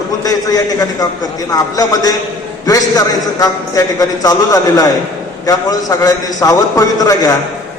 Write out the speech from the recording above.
भडकून द्यायचं या ठिकाणी काम करतील. आपल्यामध्ये द्वेष करायचं काम त्या ठिकाणी चालू झालेलं आहे. त्यामुळे सगळ्यांनी सावध पवित्रा घ्या.